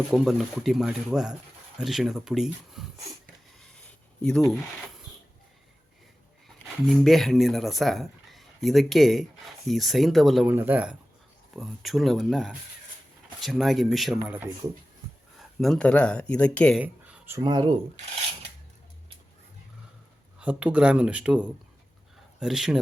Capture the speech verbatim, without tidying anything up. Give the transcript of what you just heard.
ಕೊಂಬನ್ನು ಕುಟ್ಟಿ ಮಾಡಿರುವ ಅರಿಶಿಣದ ಪುಡಿ. ಇದು ನಿಂಬೆಹಣ್ಣಿನ ರಸ. ಇದಕ್ಕೆ ಈ ಸೈಂಧವ ಲವಣದ ಚೂರ್ಣವನ್ನು ಚೆನ್ನಾಗಿ ಮಿಶ್ರ ಮಾಡಬೇಕು. ನಂತರ ಇದಕ್ಕೆ ಸುಮಾರು ಹತ್ತು ಗ್ರಾಮಿನಷ್ಟು ಅರಿಶಿಣ.